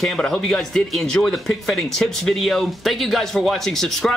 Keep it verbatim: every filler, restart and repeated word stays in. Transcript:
Can. But I hope you guys did enjoy the pic feding tips video. Thank you guys for watching. Subscribe.